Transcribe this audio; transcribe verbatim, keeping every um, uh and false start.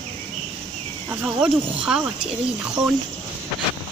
הוורוד הוא חרא, תראי, נכון?